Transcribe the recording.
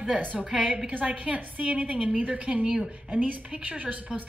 This, okay? Because I can't see anything and neither can you. And these pictures are supposed